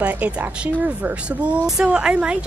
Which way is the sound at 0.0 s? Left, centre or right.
Centre.